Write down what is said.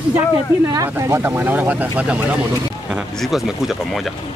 Zilikuwa zimekuja pamoja.